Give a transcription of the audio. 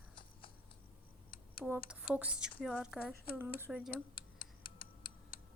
Bu hafta Fox çıkıyor arkadaşlar, onu da söyleyeceğim.